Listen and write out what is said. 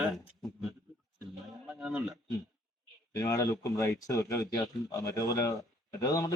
Cinema അങ്ങനെയൊന്നുമില്ല. സിനിമയുടെ ലുക്കും റൈറ്റ്സും ഒക്കെ വ്യത്യാസം. മറ്റേപോലെ മറ്റേത് നമ്മുടെ.